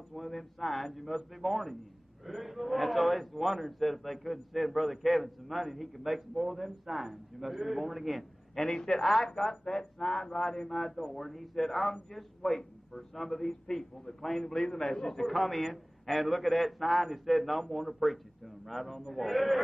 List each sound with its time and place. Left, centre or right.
0.1 s a man's voice: centre
10.7 s a man's voice: centre
15.1 s a man's voice: centre